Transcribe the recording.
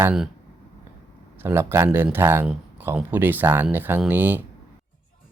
สำหรับการเดินทางของผู้โดยสารในครั้งนี้